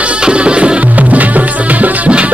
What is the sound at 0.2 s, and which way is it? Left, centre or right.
Music, right.